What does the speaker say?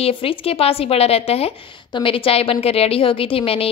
ये फ्रिज के पास ही पड़ा रहता है। तो मेरी चाय बनकर रेडी हो गई थी। मैंने।